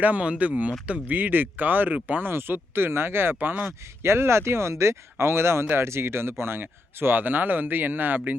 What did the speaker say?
விடாமல் வந்து மொத்தம் வீடு, காரு, பணம், சொத்து, நகை, பணம் எல்லாத்தையும் வந்து அவங்க தான் வந்து அடிச்சுக்கிட்டு வந்து போனாங்க. ஸோ அதனால் வந்து என்ன அப்படின்னு.